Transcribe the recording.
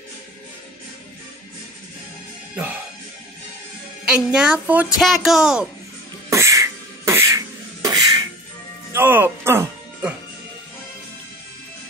And now for tackle! Oh.